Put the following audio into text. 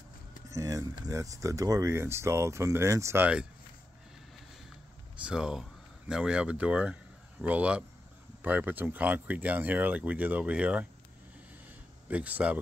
And that's the door we installed from the inside. So now we have a door, roll up. Probably put some concrete down here like we did over here. Big slab of